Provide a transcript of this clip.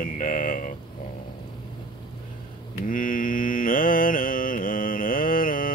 No. No, no, no, no.